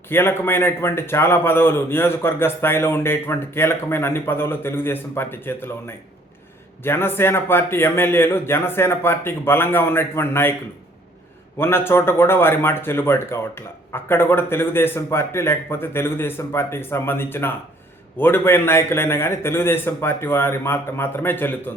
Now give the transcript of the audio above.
కీలకమైనటువంటి చాలా పదవులు, నియోజకవర్గ స్థాయిలో ఉండేటువంటి కీలకమైన అన్ని పదవులు తెలుగుదేశం పార్టీ చేతిలో ఉన్నాయి. జనసేన పార్టీ ఎమ్మెల్యేలు, జనసేన పార్టీకి బలంగా ఉన్నటువంటి నాయకులు ఉన్న చోట కూడా వారి మాట చెల్లుబాటు కావట్ల. అక్కడ కూడా తెలుగుదేశం పార్టీ లేకపోతే తెలుగుదేశం పార్టీకి సంబంధించిన ఓడిపోయిన నాయకులైనా కానీ తెలుగుదేశం పార్టీ వారి మాట మాత్రమే చెల్లుతుంది.